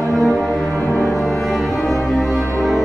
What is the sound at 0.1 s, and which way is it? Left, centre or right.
Music, centre.